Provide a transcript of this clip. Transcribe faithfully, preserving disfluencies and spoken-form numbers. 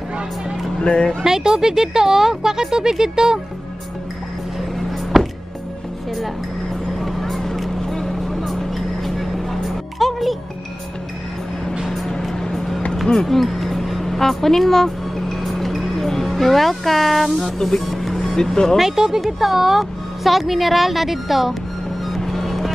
Le. Nay tubig dito oh. Kuha ka tubig dito. Sila. Oh, hali. Mm. Mm. Ah, kunin mo. You're welcome. Na tubig dito oh. Nay tubig dito oh. Sag mineral na dito.